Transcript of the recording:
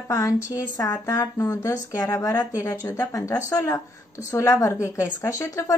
5 6 7 8 9 10 11 12 13 14 15 16, तो 16 वर्ग का इसका क्षेत्रफल।